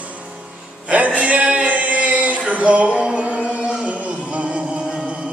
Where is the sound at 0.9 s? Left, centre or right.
Right.